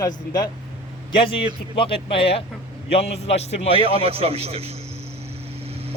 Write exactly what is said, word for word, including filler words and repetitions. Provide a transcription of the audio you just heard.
Nezdinde Gezi'yi tutmak etmeye, yalnızlaştırmayı amaçlamıştır.